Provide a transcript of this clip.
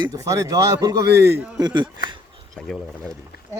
Sorry, জয় ফুলকপি।